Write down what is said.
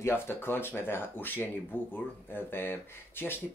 Javë të këndshme dhe ushqeni bukur edhe qeshni.